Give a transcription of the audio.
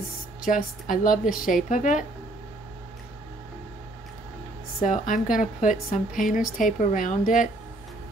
Just, I love the shape of it. So I'm going to put some painter's tape around it.